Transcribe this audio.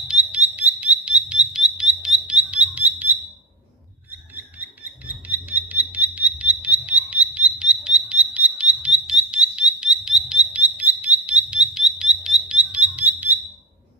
(no speech)